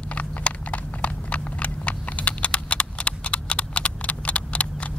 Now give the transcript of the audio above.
(no speech)